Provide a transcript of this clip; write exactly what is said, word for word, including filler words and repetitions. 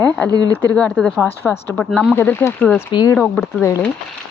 ಅಲ್ಲಿ ಇಲ್ಲಿ ತಿರುಗಾಡ್ತದೆ fast fast, but ನಮ್ಗೆ ಹೆದರಿಕೆ ಆಗ್ತದೆ, ಸ್ಪೀಡ್ ಹೋಗ್ಬಿಡ್ತದೆ ಹೇಳಿ.